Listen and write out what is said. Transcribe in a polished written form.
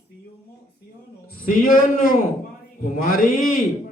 సీయోను కుమారి.